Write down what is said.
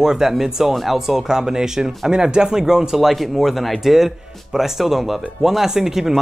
More of that midsole and outsole combination. I mean, I've definitely grown to like it more than I did, but I still don't love it. One last thing to keep in mind.